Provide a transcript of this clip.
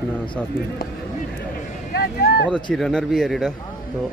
साथ में बहुत अच्छी रनर भी है रिडा। तो।